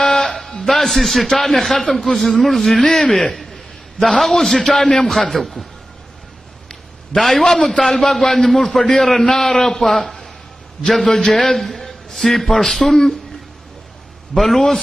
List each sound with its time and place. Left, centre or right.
0.0 s music: centre
0.7 s a man's voice: centre
2.9 s a man's voice: centre
3.2 s a man's voice: centre
7.2 s a man's voice: centre
14.3 s a man's voice: centre